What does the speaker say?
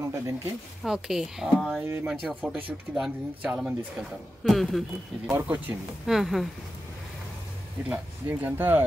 ఉంటుంది దీనికి. ఓకే. ఇది మంచిగా ఫోటోషూట్ కి దానికి దీనికి చాలా మంది తీసుకెళ్తారు. ఇది వర్క్ వచ్చింది ఇట్లా. దీనికి అంతా.